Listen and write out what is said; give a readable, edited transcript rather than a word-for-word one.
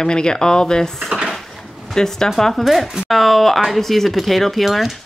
I'm going to get all this stuff off of it. So I just use a potato peeler.